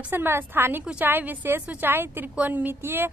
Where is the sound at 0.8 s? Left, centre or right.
Centre.